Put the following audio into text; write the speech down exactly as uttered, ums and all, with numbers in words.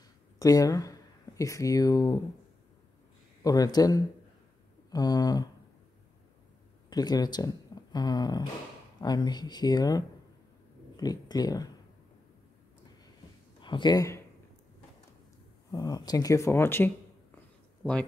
Clear. If you return, uh, click return. Uh, I'm here, click clear. Okay, uh, thank you for watching. Like.